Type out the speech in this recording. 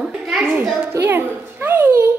Daar zit ook nog Hier. Hi.